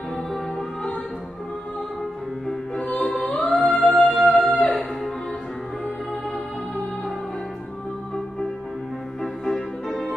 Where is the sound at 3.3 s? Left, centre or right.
Left.